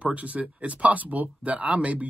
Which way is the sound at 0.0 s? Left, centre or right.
Right.